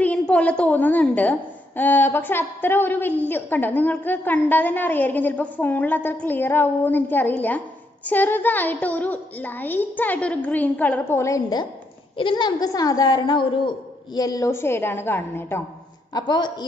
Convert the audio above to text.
Green പോലെ തോന്നുന്നുണ്ട്. പക്ഷെ അത്ര ഒരു വലിയ, കണ്ടോ, നിങ്ങൾക്ക് കണ്ടാൽ തന്നെ അറിയായിരിക്കും, ചിലപ്പോൾ ഫോണിൽ അത്ര ക്ലിയർ ആവുമോ എന്ന് എനിക്കറിയില്ല. ചെറുതായിട്ട് ഒരു ലൈറ്റായിട്ടൊരു ഗ്രീൻ കളർ പോലെ ഉണ്ട്. ഇതിൽ നമുക്ക് സാധാരണ ഒരു യെല്ലോ ഷെയ്ഡാണ് കാണുന്നത് കേട്ടോ. അപ്പോൾ.